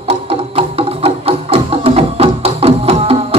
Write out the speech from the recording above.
(no speech)